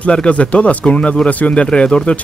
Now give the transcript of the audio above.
Largas de todas, con una duración de alrededor de